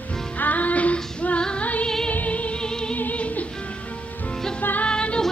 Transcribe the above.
I'm trying to find a